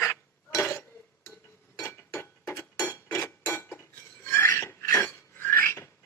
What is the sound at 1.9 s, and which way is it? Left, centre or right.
Mechanisms, left.